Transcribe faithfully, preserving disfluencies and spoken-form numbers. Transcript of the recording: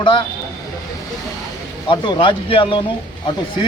కూడా అటు రాజకీయాల్లోనూ అటు సినీ.